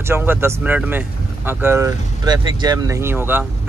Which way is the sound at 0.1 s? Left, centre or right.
Centre.